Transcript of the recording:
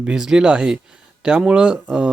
भिजलेलं आहे, त्यामुळं.